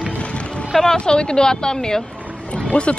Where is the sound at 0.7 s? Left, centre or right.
Centre.